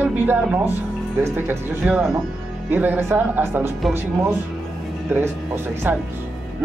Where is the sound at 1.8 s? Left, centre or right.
Right.